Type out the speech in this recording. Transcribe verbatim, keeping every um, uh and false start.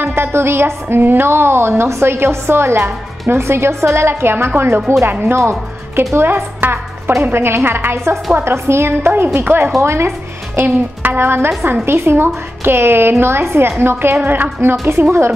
Tú digas, no, no soy yo sola, no soy yo sola la que ama con locura, no. Que tú veas, a, por ejemplo, en el Enjar, a esos cuatrocientos y pico de jóvenes en, alabando al Santísimo, que no, decida, no, que, no quisimos dormir.